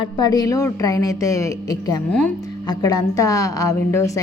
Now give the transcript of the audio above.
కాట్పాడిలో train అయితే ఎక్కాము. అక్కడంతా ఆ విండో.